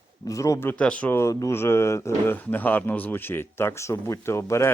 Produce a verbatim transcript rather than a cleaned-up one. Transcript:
Зроблю те, що дуже е, негарно звучить. Так що будьте обережні.